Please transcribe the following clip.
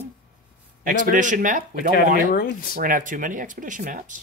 Expedition map. We don't want it. Ruins. We're going to have too many expedition maps.